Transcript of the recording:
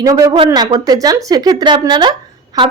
ইনো ব্যবহার না করতে চান, সেক্ষেত্রে আপনারা হাফ